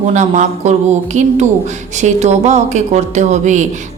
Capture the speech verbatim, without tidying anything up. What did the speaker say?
গুনাহ মাফ করব, কিন্তু সেই তওবা ওকে করতে হবে।